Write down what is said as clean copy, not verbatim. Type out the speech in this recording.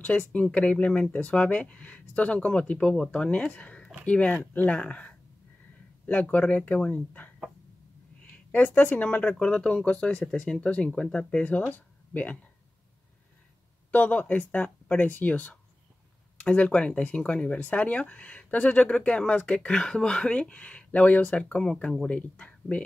Es increíblemente suave. Estos son como tipo botones. Y vean la correa, qué bonita. Esta, si no mal recuerdo, tuvo un costo de 750 pesos. Vean. Todo está precioso. Es del 45 aniversario. Entonces yo creo que más que crossbody, la voy a usar como cangurerita. Ve.